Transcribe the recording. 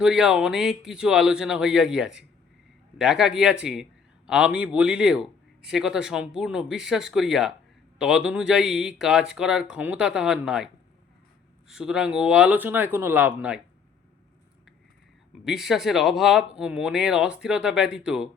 ধরিয়া অনেক কিছু আলোচনা হইয়া গিয়াছে। দেখা গিয়াছে আমি বলিলেও সে কথা সম্পূর্ণ বিশ্বাস করিয়া তদনুযায়ী কাজ করার ক্ষমতা তাহার নাই। সুতরাং ও আলোচনায় কোনো লাভ নাই। বিশ্বাসের অভাব ও মনের অস্থিরতা ব্যতীত।